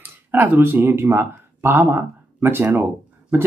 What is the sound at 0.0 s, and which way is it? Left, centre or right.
Speech, right.